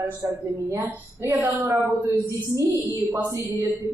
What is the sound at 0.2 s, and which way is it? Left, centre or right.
A woman's voice, right.